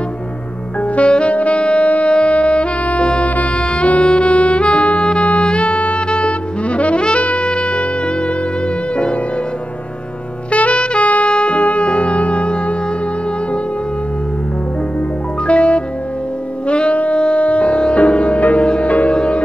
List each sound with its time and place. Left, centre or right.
0.7 s saxophone: left
3.3 s music: left
3.5 s saxophone: left
5.4 s music: left
10.5 s music: left
15.4 s music: left
16.6 s saxophone: left
17.2 s music: left